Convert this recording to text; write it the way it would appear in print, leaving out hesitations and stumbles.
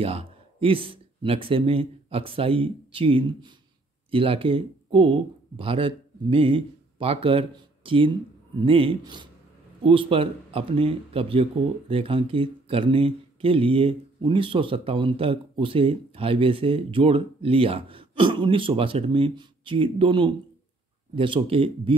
इस नक्शे में अक्साई चीन इलाके को भारत में पाकर चीन ने उस पर अपने कब्जे को रेखांकित करने के लिए 1957 तक उसे हाईवे से जोड़ लिया। 1962 में चीन दोनों देशों के बीच।